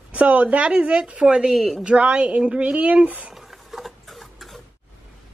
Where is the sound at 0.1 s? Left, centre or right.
Right.